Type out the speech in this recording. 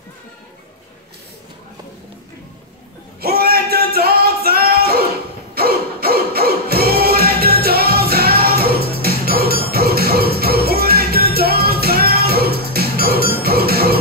Who let the dogs out? Who let the dogs out? Who let the dogs out?